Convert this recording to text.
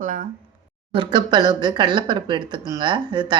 ஒரு கப் அளவுக்கு கடலைப்பருப்பு எடுத்துக்கோங்க. இது.